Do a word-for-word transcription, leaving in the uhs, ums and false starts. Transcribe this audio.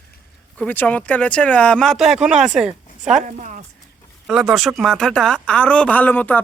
খুবই চমৎকার রয়েছে। আহ, মা তো এখনো আছে স্যার? আল্লাহ, দর্শক মাথাটা আরও ভালো মতো।